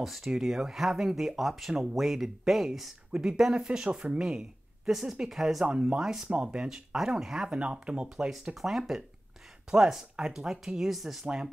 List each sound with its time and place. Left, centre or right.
0.0 s speech: centre
5.7 s speech: right
8.3 s speech: centre